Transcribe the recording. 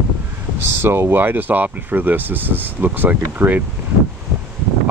So I just opted for this. This looks like a great